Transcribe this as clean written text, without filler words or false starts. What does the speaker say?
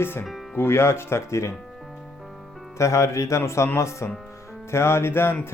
Güya ki takdirin. Teharriden usanmazsın, tealiden.